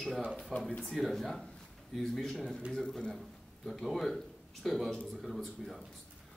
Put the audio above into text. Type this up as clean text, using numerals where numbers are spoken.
Fabriciranja i izmišljanja krize koje nema. Dakle, ovo je, što je važno za hrvatsku javnost?